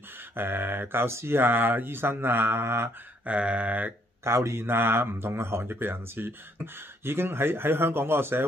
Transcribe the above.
教師啊、醫生啊、教練啊，唔同嘅行業嘅人士，已經喺香港嗰個社。